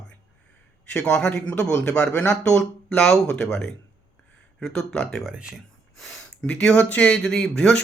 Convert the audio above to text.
সে কথা ঠিকমতো বলতে পারবে না, তোতলাও হতে পারে, তোতলাতে পারে সে। দ্বিতীয় হচ্ছে যদি বৃহস্পতি।